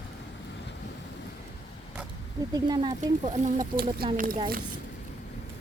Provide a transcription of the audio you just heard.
Titignan natin kung anong napulot namin, guys.